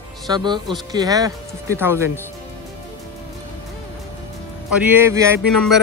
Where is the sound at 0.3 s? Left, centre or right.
Centre.